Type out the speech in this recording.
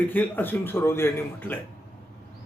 देखील असीम सरोदे यांनी म्हटलंय.